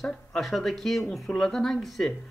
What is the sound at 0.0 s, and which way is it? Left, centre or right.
Speech, centre.